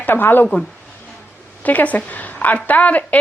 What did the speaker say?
একটা ভালো গুণ, ঠিক আছে। আর তার